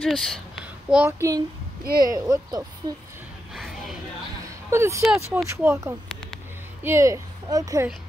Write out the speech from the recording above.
Just walking. Yeah, what the frick? What did Sasquatch walk on? Yeah, okay.